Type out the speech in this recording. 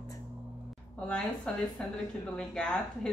Olá, eu sou a Alessandra aqui do Legato.